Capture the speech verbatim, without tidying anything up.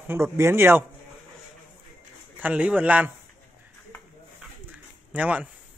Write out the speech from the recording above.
Không đột biến gì đâu. Thanh lý vườn lan nha các bạn.